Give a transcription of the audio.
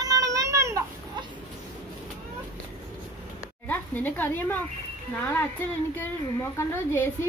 എന്നോട് മിണ്ടണ്ട. എടാ, നിനക്കറിയാമോ, നാളെ അച്ഛൻ എനിക്കൊരു remote control JCB.